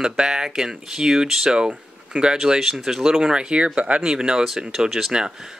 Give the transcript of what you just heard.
The back and huge, so congratulations. There's a little one right here, but I didn't even notice it until just now.